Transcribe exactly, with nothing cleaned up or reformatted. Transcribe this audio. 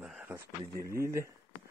Распределили.